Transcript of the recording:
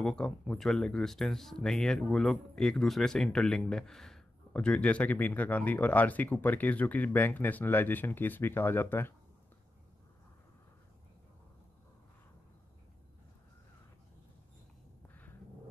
लोगों का mutual existence नहीं है, वो लोग एक दूसरे से इंटरलिंक्ड है, जो जैसा कि मेनका गांधी और RC Cooper case जो कि bank nationalisation case भी कहा जाता है।